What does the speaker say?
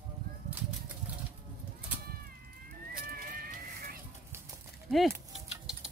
Hey.